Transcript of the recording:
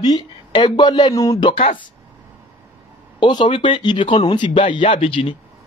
Bí ẹ gbọ́ lẹ́nu Dorcas, ó sọ wípé ibì kan lòun ti gba ìyá àbèjì ni.